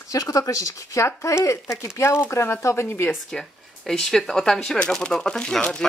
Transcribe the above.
Ciężko to określić. Kwiaty takie biało-granatowe, niebieskie. Ej, świetne. O, ta mi się mega podoba. O, ta mi się najbardziej.